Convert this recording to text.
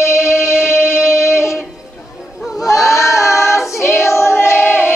Василе.